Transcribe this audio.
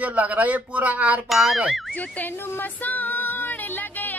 ये लग रहा है ये पूरा आर पार है। जे तेनू मसान लगे।